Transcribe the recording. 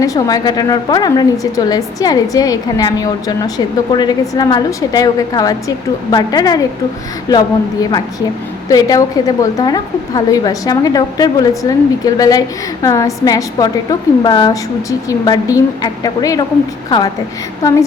সময় কাটানোর পর আমরা নিচে চলে এসেছি। আর এই যে এখানে আমি ওর জন্য সেদ্ধ করে রেখেছিলাম আলু, সেটাই ওকে খাওয়াচ্ছি একটু বাটার আর একটু লবণ দিয়ে মাখিয়ে। তো এটাও খেতে বলতে হয় না, খুব ভালোই বাসে। আমাকে ডক্টর বলেছিলেন বিকেলবেলায় স্ম্যাশ পটেটো কিংবা সুজি কিংবা ডিম একটা করে এরকম খাওয়াতে। তো আমি